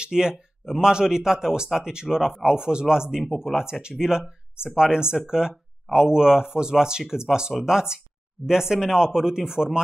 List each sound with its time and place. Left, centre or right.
0.0 s speech: centre